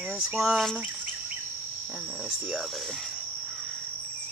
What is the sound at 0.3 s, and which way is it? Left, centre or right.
Speech, centre.